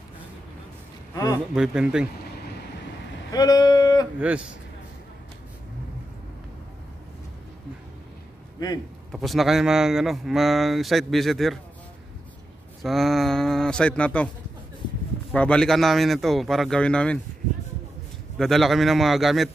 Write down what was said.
Boy Penting. Hello. Yes. Min. Tapos na kami mag site visit here. Sa site na to. Babalikan namin ito para gawin namin. Dadala kami ng mga gamit.